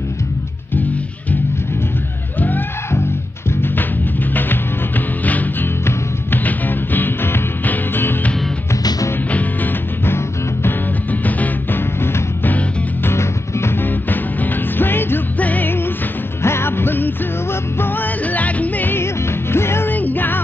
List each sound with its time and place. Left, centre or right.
4.3 s music: left
9.3 s music: left
10.0 s music: left
11.1 s music: left
13.0 s music: left
13.8 s music: left
15.3 s music: left
19.5 s music: left
19.9 s music: left